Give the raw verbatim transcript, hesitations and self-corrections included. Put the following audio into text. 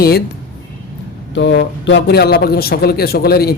ঈদ। তো দোয়া করি আল্লাহ পাক যেন সকলকে সকলের।